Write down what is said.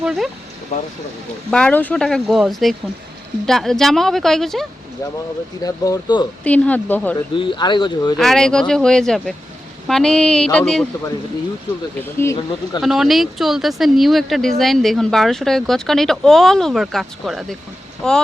পড়বে? 1200 টাকা গজ। 1200 টাকা গজ। দেখুন, জামা হবে কয় গজে? জামা হবে 3 হাত বহর তো। 3 হাত বহর। 2-2.5 গজে হয়ে যাবে। 2.5 গজে হয়ে যাবে। মানে এটা দিয়ে করতে পারেন, এটা হিউজ চলতেছে, এটা নতুন কালেকশন। মানে অনেক চলতেছে, নিউ একটা ডিজাইন। দেখুন 1200 টাকা গজ, কারণ এটা অল ওভার কাজ করা। দেখুন।